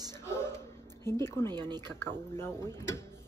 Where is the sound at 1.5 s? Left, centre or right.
Centre.